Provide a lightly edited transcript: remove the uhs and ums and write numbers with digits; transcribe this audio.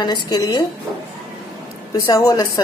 इसके लिए पिसा हुआ लहसुन।